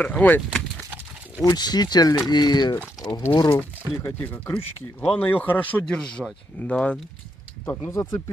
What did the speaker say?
Ой, учитель и гуру. Тихо, тихо, крючки. Главное ее хорошо держать. Да. Так, ну зацепи.